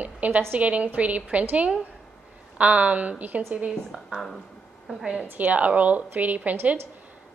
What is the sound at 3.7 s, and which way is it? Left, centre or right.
Speech, centre.